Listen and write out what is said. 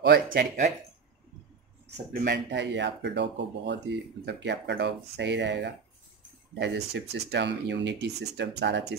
ओए चेरी ओए, सप्लीमेंट है ये आपके डॉग को बहुत ही मतलब कि आपका डॉग सही रहेगा, digestive system, immunity system सारा चीज़।